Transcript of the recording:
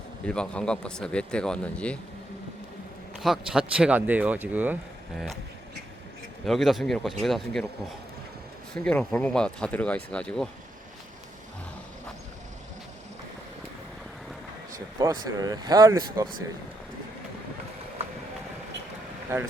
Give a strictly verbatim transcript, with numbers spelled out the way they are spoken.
일반 관광버스가 몇 대가 왔는지 파악 자체가 안 돼요, 지금. 예. 여기다 숨겨놓고 저기다 숨겨놓고 숨겨놓은 골목마다 다 들어가 있어가지고 아. 지금 버스를 헤아릴 수가 없어요, 지금. 헤아릴.